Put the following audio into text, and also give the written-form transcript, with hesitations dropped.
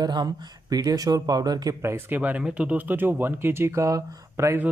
अगर हम PediaSure powder के प्राइस के बारे में, तो दोस्तों जो 1 kg का प्राइस।